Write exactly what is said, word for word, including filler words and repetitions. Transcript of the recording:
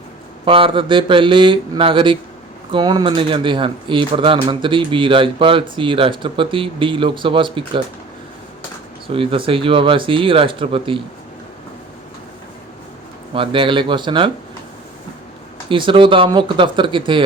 بھارت دے پہلے ناگرک کون منے جاندے ہن؟ اے پردھان منتری، بی راج پال، سی راشٹرپتی، ڈی لوک سبھا سپیکر۔ سو اس دا صحیح جواب ہے سی راشٹرپتی۔ ودھدے ہاں اگلے کوئسچن نال۔ اسرو دا مکھ دفتر کتھے ہے؟